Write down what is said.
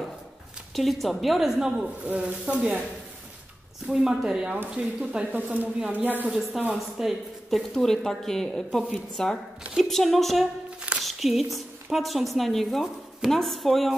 Czyli co, biorę znowu sobie swój materiał, czyli tutaj to, co mówiłam, ja korzystałam z tej tektury takiej po pizzach i przenoszę szkic, patrząc na niego, na